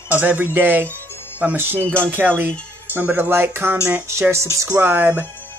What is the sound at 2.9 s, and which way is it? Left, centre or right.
Speech, right.